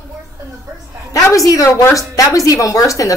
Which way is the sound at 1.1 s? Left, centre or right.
Left.